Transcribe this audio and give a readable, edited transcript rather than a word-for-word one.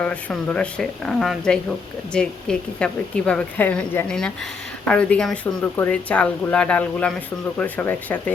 সুন্দর আসে। যাই হোক, যে কে কী খাবে কীভাবে খায় আমি জানি না। আর ওইদিকে আমি সুন্দর করে চালগুলা ডালগুলো আমি সুন্দর করে সব একসাথে।